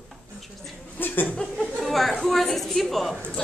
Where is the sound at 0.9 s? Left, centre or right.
Left.